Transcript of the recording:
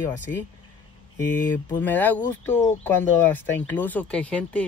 O así. Y pues me da gusto cuando hasta incluso que gente.